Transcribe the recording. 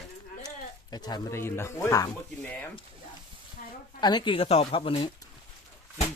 ไอ้ชายไม่ได้ยินแล้วถาม มากินแหนม อันนี้กี่กระสอบครับวันนี้